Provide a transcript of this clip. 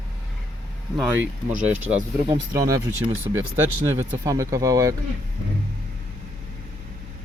No i może jeszcze raz w drugą stronę, wrzucimy sobie wsteczny, wycofamy kawałek.